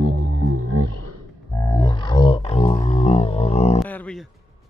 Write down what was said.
यार भैया।